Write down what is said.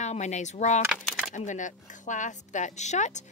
My nice rock. I'm gonna clasp that shut.